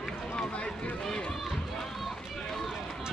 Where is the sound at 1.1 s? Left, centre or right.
Left.